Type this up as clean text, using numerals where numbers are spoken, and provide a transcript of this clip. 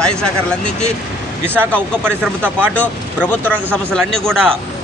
సహాయ సహకారాలు అందించి విశాఖ ఉక్కు పరిశ్రమతో పాటు ప్రభుత్వ రంగ సంస్థలన్నీ కూడా.